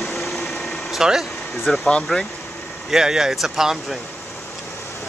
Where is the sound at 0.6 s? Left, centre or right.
Centre.